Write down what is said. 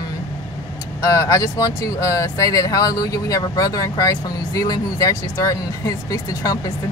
I just want to say that hallelujah, we have a brother in Christ from New Zealand who's actually starting his Feast of Trumpets.